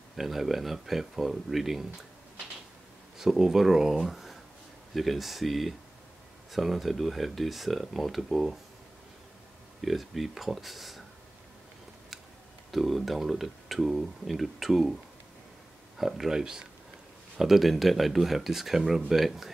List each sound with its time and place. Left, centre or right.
0.1 s speech: centre
3.2 s speech: centre
9.8 s speech: centre
12.7 s speech: centre
16.0 s speech: centre